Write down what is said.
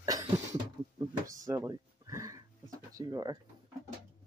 You're silly. That's what you are.